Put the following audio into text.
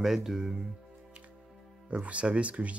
Vous savez ce que je